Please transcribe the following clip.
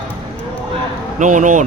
No, no.